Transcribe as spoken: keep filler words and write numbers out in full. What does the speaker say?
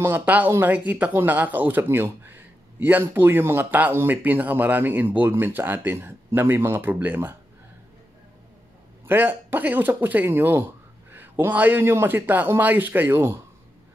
Mga taong nakikita ko nakakausap nyo, yan po yung mga taong may pinakamaraming involvement sa atin na may mga problema. Kaya pakiusap ko sa inyo, kung ayaw nyo masita, umayos kayo.